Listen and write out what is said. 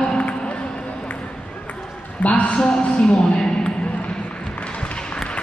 Basso Simone.